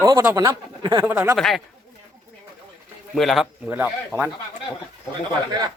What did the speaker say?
โอ้ บ่ต้องมานับ บ่ต้องนับไปไทย มืดแล้วครับ มืดแล้ว ประมาณ 6 โมงกว่า